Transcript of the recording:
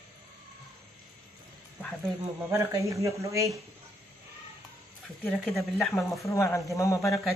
وحبايب ماما بركة يجوا ياكلوا إيه؟ فطيره كده باللحمه المفرومه عند ماما بركة.